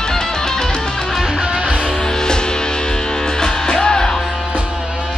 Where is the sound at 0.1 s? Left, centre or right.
Centre.